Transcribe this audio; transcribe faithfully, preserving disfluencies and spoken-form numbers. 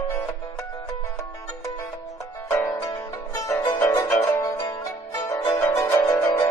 (no speech)